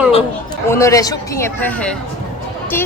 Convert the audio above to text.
오늘의 쇼핑에 패해.